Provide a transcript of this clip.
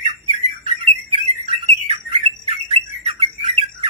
(no speech)